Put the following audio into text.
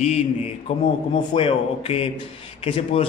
¿Cómo fue o qué se pudo